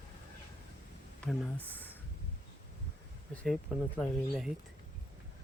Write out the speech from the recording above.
फणस, असे फणस लागलेले आहेत.